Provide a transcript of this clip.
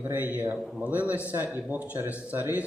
Євреї молилися, і Бог через царицю.